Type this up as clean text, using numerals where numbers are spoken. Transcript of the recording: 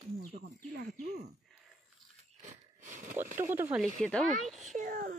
कत्रो कत्रो फलेको थियो त हौ।